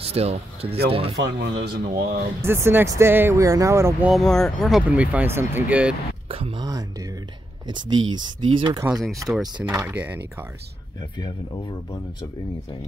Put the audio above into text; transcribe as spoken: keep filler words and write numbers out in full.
Still to this day. Yeah, I want to find one of those in the wild. It's the next day. We are now at a Walmart. We're hoping we find something good. Come on, dude. It's these. These are causing stores to not get any cars. Yeah, if you have an overabundance of anything.